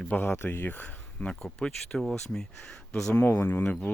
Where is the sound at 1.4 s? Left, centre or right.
Centre.